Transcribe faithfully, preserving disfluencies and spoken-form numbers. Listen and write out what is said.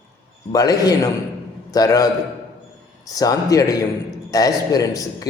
பலகீனம் தராது. சாந்தி அடையும் ஆஸ்பிரன்ஸுக்கு.